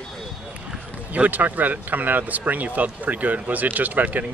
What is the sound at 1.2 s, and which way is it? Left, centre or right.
Speech, right.